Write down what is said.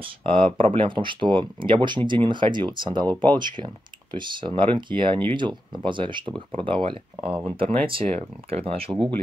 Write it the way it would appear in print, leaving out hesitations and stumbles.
Проблема в том, что я больше нигде не находил эти сандаловые палочки. То есть на рынке я не видел на базаре, чтобы их продавали. А в интернете, когда начал гуглить,